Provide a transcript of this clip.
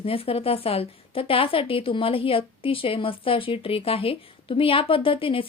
Business करत असाल तर त्यासाठी तुम्हाला ही अतिशय मस्त अशी ट्रिक आहे. तुम्ही या पद्धतीने.